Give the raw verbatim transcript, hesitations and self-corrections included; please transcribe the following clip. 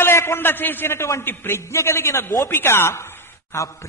లేకుండా చేసినటువంటి ప్రజ్ఞ కలిగిన గోపిక ఆ.